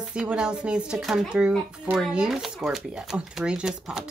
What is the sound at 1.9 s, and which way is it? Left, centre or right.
Speech, right.